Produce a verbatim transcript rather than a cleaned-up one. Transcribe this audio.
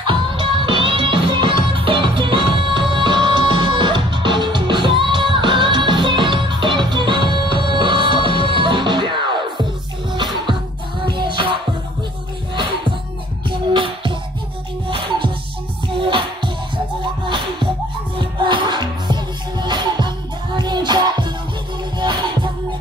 엉덩이를 슬렁슬렁.